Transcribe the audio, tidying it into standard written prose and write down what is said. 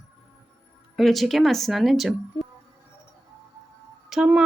Öyle çekemezsin anneciğim. Tamam.